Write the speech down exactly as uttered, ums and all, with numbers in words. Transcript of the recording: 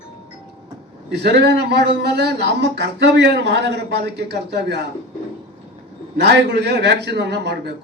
ಈ ಸರ್ವೆನ ಮಾಡಿದ್ಮೇಲೆ ನಮ್ಮ ಕರ್ತವ್ಯ ಏನು? ಮಹಾನಗರ ಪಾಲಿಕೆ ಕರ್ತವ್ಯ, ನಾಯಿಗಳಿಗೆ ವ್ಯಾಕ್ಸಿನ್ ಅನ್ನ ಮಾಡಬೇಕು.